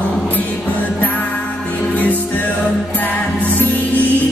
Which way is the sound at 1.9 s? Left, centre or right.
Left.